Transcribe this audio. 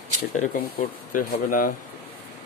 এটা এরকম করতে হবে না।